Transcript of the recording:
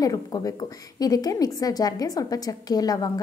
ರುಬ್ಕೋಬೇಕು. ಇದಕ್ಕೆ ಮಿಕ್ಸರ್ ಜಾರ್ಗೆ ಸ್ವಲ್ಪ ಚಕ್ಕೆ, ಲವಂಗ.